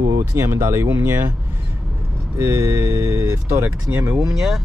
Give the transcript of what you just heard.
Tniemy dalej u mnie. Wtorek tniemy u mnie.